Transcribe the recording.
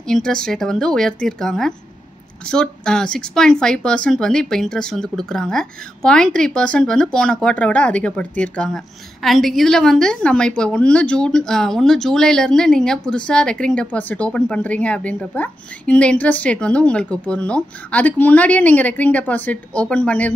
Interest ரேட்டை வந்து உயர்த்தியிருக்காங்க. So 6.5% வந்து இப்போ இன்ட்ரெஸ்ட் வந்து கொடுக்குறாங்க. 0.3% வந்து போன குவார்ட்டரை விட அதிகப்படுத்தியிருக்காங்க. அண்ட் இதில் வந்து நம்ம இப்போ 1 ஜூலைலேருந்து நீங்கள் புதுசாக recurring deposit open பண்ணுறீங்க அப்படின்றப்ப இந்த இன்ட்ரெஸ்ட் ரேட் வந்து உங்களுக்கு பொருந்தும். அதுக்கு முன்னாடியே நீங்கள் recurring deposit open.